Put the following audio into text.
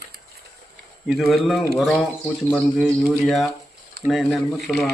இதுவரையிலும் உரம், பூச்சி மருந்து, யூரியா இன்னும் என்னென்னமோ சொல்லுவாங்க.